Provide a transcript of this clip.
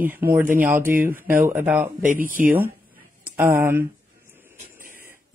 More than y'all do know about Baby Q.